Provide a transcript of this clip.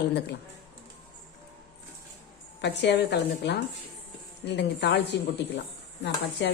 கலந்துக்கலாம். பச்சையாகவே கலந்துக்கலாம், இல்லை நீங்கள் தாளிச்சியும் கொட்டிக்கலாம். நான் பச்சையாகவே.